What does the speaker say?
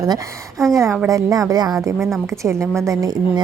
അങ്ങനെ അവിടെ എല്ലാം അവർ ആദ്യമേ നമുക്ക് ചെല്ലുമ്പം തന്നെ ഇന്ന.